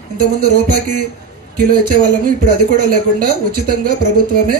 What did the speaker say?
ఇంతకుముందు రూపాయికి కిలో ఇచ్చేవాళ్ళము, ఇప్పుడు అది కూడా లేకుండా ఉచితంగా ప్రభుత్వమే.